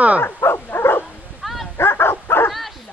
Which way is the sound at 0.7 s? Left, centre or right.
Left.